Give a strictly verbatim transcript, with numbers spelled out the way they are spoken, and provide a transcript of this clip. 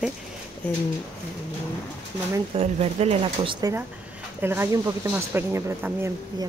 En, en el momento del verdel en la costera, el gallo un poquito más pequeño, pero también pilla.